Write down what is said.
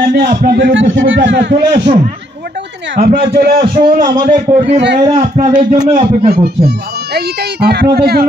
আপনাদের উদ্দেশ্য বলছি, আপনারা চলে আসুন, আপনারা চলে আসুন। আমাদের কর্মী ভাইয়েরা আপনাদের জন্য অপেক্ষা করছেন, আপনাদের জন্য।